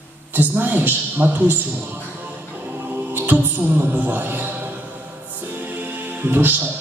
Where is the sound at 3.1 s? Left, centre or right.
Right.